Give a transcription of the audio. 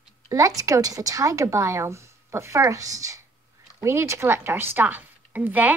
Let's go to the taiga biome. But first, we need to collect our stuff, and then